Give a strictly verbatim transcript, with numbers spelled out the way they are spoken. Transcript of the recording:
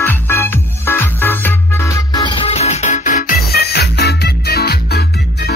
(no speech)